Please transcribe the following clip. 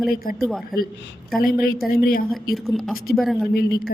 கட்டுவார்கள். தலைமுறை தலைமுறையாக இருக்கும் அஸ்திபாரங்கள்மேல் நீ.